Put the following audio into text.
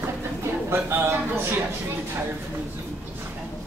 But she actually retired from the zoo.